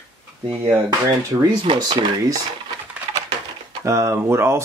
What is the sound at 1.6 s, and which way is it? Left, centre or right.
Speech, right.